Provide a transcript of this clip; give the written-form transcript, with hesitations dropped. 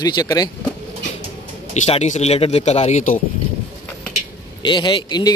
भी चेक करें, स्टार्टिंग से रिलेटेड दिक्कत आ रही है तो। ये है।